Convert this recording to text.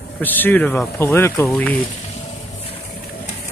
Pursuit of a political lead.